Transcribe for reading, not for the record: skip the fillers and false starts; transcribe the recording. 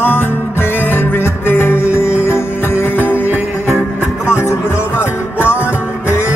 Everything. Come on, Supernova. One.